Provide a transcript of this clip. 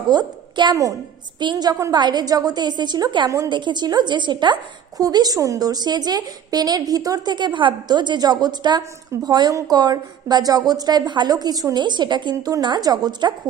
কেমন? স্প্রিং যখন বাইরের জগতে এসেছিল কেমন দেখেছিল? যে সেটা খুবই সুন্দর। সে যে পেনের ভিতর থেকে ভাবতো যে জগৎটা ভয়ঙ্কর বা জগৎটায় ভালো কিছু নেই, সেটা কিন্তু না, জগৎটা খুব।